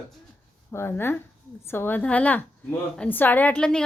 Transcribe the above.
हो ना, 10:15ला. मग. आणि 8:30ला निघा.